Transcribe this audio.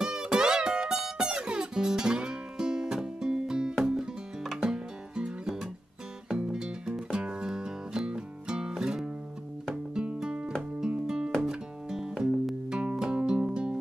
(no speech)